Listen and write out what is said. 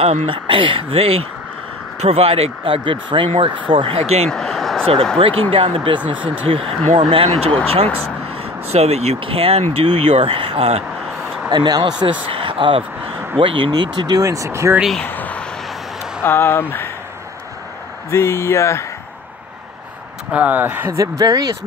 They provide a good framework for, again, sort of breaking down the business into more manageable chunks so that you can do your analysis of what you need to do in security. The various